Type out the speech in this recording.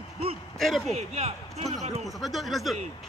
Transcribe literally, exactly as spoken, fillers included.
Boum. Et repos. Bien. Repos. Ça fait deux, il reste deux.